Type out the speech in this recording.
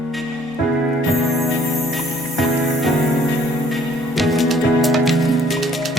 (no speech)